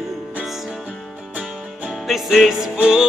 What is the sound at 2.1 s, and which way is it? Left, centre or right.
Music, centre.